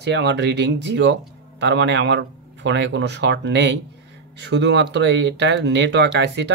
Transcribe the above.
আমার রিডিং 0, তার মানে আমার ফোনে কোনো শর্ট নেই। শুধুমাত্র এটার নেটওয়ার্ক আইসিটা।